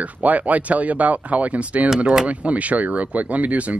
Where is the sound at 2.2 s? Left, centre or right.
Right.